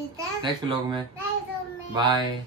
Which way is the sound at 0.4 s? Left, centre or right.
Centre.